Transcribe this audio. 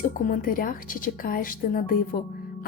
У коментарях, чи чекаєш ти на диво.